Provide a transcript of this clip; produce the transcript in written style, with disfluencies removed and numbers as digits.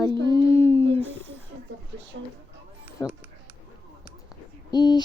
Аліса. І.